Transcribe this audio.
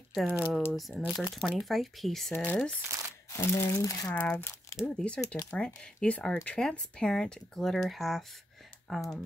Those, and those are 25 pieces. And then we have, ooh, these are different. These are transparent glitter half.